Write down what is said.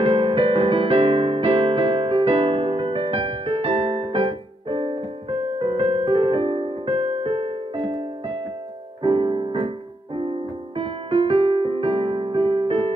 (no speech)